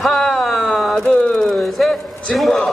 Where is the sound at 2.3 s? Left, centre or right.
Centre.